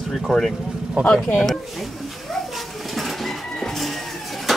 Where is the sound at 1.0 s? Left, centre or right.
Right.